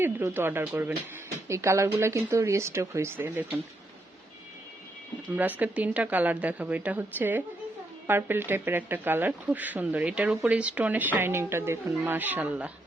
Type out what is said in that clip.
দ্রুত অর্ডার করবেন। এই কালারগুলো কিন্তু রিস্টক হয়েছে। দেখুন, আমরা আজকে তিনটা কালার দেখাবো। এটা হচ্ছে পার্পেল টাইপের একটা কালার, খুব সুন্দর। এটার উপরে স্টোনের শাইনিংটা দেখুন, মাশাআল্লাহ।